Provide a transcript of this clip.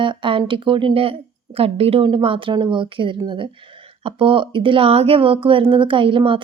ആൻറ്റിക്കോഡിന്റെ cut Bede കൊണ്ട് മാത്രമാണ് work ചെയ്തിരുന്നത്. അപ്പോൾ ഇതിലാകെ വർക്ക് വരുന്നത് കയ്യിൽ മാത്രം.